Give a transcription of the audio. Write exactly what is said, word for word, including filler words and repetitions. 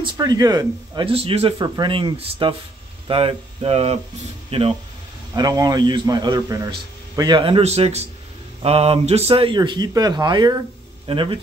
It's pretty good. I just use it for printing stuff that, uh, you know, I don't want to use my other printers. But yeah, Ender six, um, just set your heat bed higher and everything.